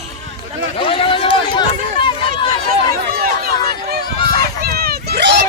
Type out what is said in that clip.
Давай, давай, давай!